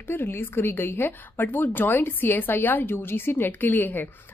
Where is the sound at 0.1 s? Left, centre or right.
Left.